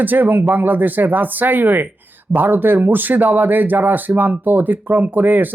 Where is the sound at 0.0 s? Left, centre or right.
Right.